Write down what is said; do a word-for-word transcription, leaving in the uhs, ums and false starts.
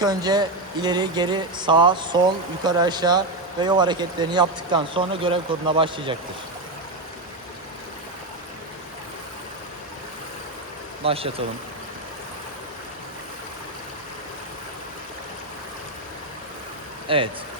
Önce ileri, geri, sağ, sol, yukarı, aşağı ve yol hareketlerini yaptıktan sonra görev koduna başlayacaktır. Başlatalım. Evet.